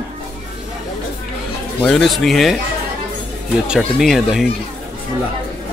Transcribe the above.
Mayonnaise नहीं है, ये चटनी है दही की। बिस्मिल्लाह।